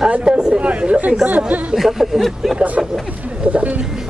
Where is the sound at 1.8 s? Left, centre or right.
Centre.